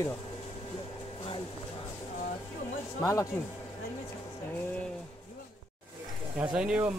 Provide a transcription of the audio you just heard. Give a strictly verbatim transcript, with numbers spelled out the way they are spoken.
महालक्ष्मी। ए, यहाँ चाहिँ नि यो।